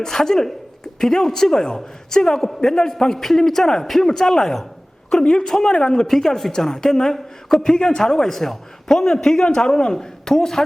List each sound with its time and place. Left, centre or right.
0.0 s a woman's voice: centre